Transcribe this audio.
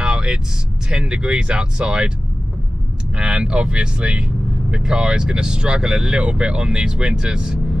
Now it's 10 degrees outside, and obviously the car is going to struggle a little bit on these winters.